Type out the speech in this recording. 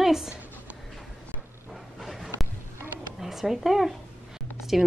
Nice. Nice right there. Steven.